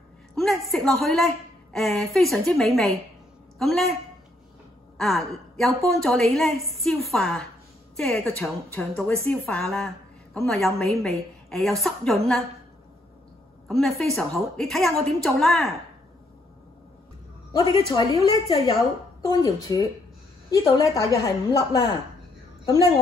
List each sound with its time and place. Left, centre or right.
0.4 s a woman's voice: centre
4.9 s a woman's voice: centre
13.7 s a woman's voice: centre
17.5 s a woman's voice: centre